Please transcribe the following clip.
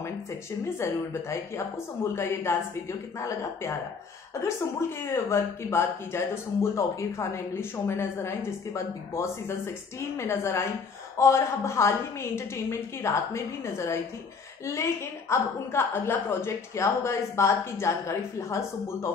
Comment section में ज़रूर बताएं कि आपको सुंबुल का ये डांस वीडियो कितना लगा प्यारा। अगर सुंबुल के वर्क की बात की जाए तो सुंबुल तौकीर खान इमली शो में नजर आई, जिसके बाद big boss season 16 में नजर आई और अब हाल ही में एंटरटेनमेंट की रात में भी नजर आई थी। लेकिन अब उनका अगला प्रोजेक्ट क्या होगा, इस बात की जानकारी फिलहाल सुंबुल।